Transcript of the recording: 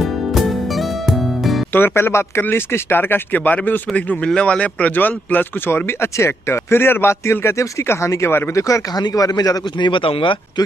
तो अगर पहले बात कर ली इसके स्टार कास्ट के बारे में, तो उसमें देखने को मिलने वाले हैं प्रज्वल प्लस कुछ और भी अच्छे एक्टर। फिर यार बात निकल के आती है इसकी कहानी के बारे में। देखो यार कहानी के बारे में ज्यादा कुछ नहीं बताऊंगा क्योंकि